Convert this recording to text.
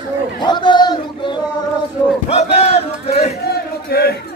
Hope luke, hope luke.